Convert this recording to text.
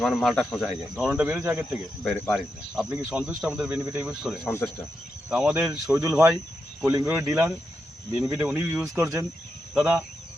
আমার মালটা সোজা হয়ে যায়। ধরনটা বেড়েছে আগের থেকে? বাড়িতে। আপনি কি সন্তুষ্ট আমাদের বেনিফিট ইউজ করে? সন্তুষ্ট। তো আমাদের শহীদুল ভাই কলিঙ্গের ডিলার, বেনিফিটে উনি ইউজ করছেন। দাদা,